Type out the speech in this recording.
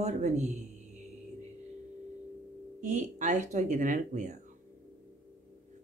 Porvenir. Y a esto hay que tener cuidado.